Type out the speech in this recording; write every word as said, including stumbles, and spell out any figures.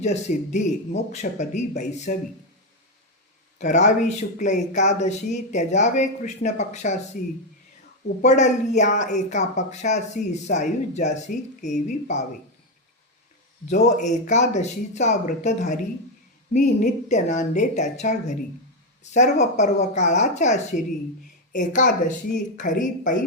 सिद्धी मोक्षपदी बैसवी. करावी शुक्ल एकादशी, त्यजावे कृष्ण पक्षासी, उपडलिया एका पक्षासी सायुज्यासी केवी पावे. जो एकादशीचा व्रतधारी, मी नित्य नांदे त्याच्या घरी. सर्व पर्व काळाच्या शिरी, एकादशी खरी पै.